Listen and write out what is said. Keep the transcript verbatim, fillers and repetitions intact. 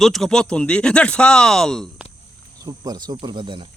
దోచుకుపోతుంది. That's all. Super super పెద్దనా.